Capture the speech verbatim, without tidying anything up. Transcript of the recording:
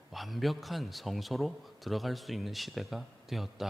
완벽한 성소로 들어갈 수 있는 시대가 되었다.